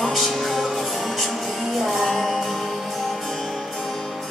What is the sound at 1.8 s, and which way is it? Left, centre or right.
Music, centre.